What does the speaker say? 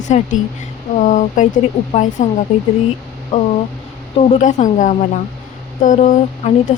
साठी काहीतरी उपाय सांगा, काहीतरी तोडगा सांगा आम्हाला. तर आणि.